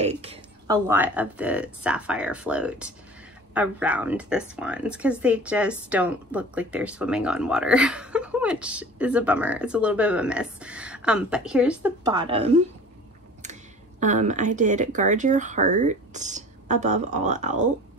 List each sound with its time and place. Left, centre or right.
0.0 s speech: centre